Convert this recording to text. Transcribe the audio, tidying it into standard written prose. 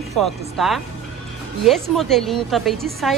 Fotos, tá? E esse modelinho também de saia.